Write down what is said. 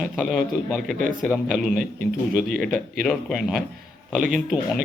তাহলে হয়তো মার্কেটে সেরম ভ্যালু নেই, কিন্তু যদি এটা এরর কয়েন হয় তাহলে কিন্তু অনেক।